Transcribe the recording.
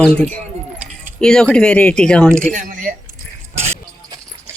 ఉంది. ఇది ఒకటి వెరైటీగా ఉంది.